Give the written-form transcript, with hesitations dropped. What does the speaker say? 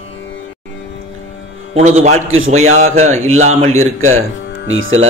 உனது வாழ்க்கை சுவையாக இல்லாமல் இருக்க நீ சில